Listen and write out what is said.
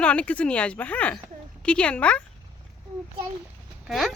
অনেক কিছু নিয়ে আসবা। হ্যাঁ, কি কি আনবা? হ্যাঁ।